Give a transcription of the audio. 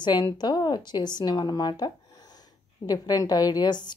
డిజైన్తో చేసినవి అన్నమాట. Different ideas.